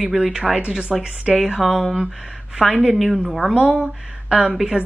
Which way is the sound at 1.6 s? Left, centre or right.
Centre.